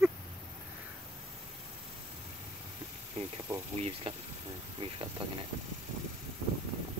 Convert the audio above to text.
A couple of leaves got stuck in it.